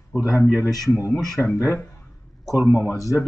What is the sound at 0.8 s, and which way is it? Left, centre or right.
Speech, left.